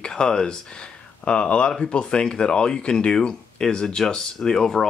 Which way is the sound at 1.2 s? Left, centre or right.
Left.